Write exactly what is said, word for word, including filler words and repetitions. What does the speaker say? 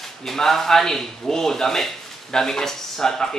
Lima, anim. Wow, dami. Daming S sa takip.